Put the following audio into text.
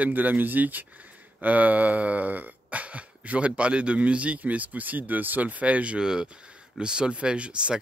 Thème de la musique. J'aurais te parler de musique, mais ce coup-ci de solfège, le solfège sacré.